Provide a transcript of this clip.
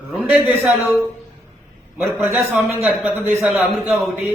రెండే దేశాలు మరి ప్రజాస్వామ్యంగా అతిపెద్ద దేశాలు అమెరికా ఒకటి,